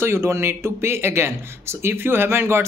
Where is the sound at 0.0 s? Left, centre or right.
Right.